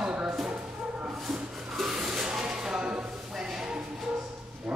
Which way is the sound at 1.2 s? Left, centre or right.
Centre.